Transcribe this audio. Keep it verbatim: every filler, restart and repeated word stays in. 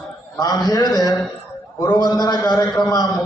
ನಾನು ಹೇಳಿದೆ, ಗುರುವಂದನ ಕಾರ್ಯಕ್ರಮ.